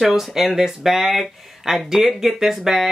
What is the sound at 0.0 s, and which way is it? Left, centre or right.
Speech, centre.